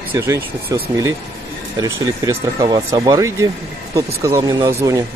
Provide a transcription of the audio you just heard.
Все женщины все смели, решили перестраховаться. А барыги, кто-то сказал мне на Озоне,